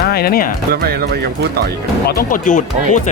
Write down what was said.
ได้นะเนี่ย แล้วทำไมยังพูดต่ออีก อ๋อต้องกดหยุดพูดเสร็จ